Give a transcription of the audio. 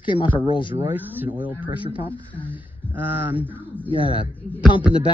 Came off a Rolls Royce. It's an oil pressure pump. You got a pump in the back.